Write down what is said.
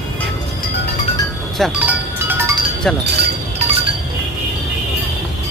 चल चलो।